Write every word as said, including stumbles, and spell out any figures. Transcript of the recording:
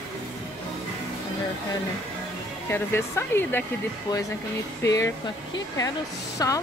Quero ver sair daqui depois, né? Que eu me perco aqui. Quero só.